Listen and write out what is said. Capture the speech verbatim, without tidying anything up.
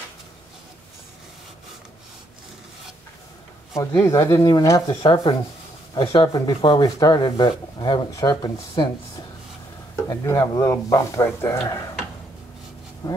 Well, geez, I didn't even have to sharpen. I sharpened before we started, but I haven't sharpened since. I do have a little bump right there.